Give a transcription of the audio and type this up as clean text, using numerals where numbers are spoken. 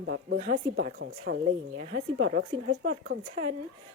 แบบเบอร์50 บาทของฉันอะไรอย่างเงี้ย50 บาทวัคซีนพาสปอร์ตของฉัน